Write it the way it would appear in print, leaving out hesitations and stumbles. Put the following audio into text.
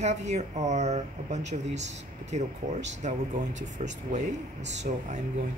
Have here are a bunch of these potato cores that we're going to first weigh. So I'm going